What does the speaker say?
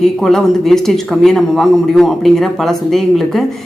ஈக்குவலாக வந்து வேஸ்டேஜ் கம்மியாக நம்ம வாங்க முடியும் அப்படிங்கிற பல சந்தேகங்களுக்கு.